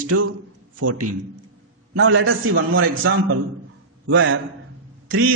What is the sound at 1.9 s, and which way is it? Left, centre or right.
Speech, right.